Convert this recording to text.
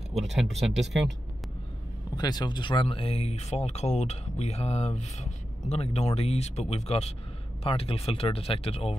with a 10% discount. Okay, so I've just ran a fault code. We have, I'm going to ignore these, but we've got particle filter detected over.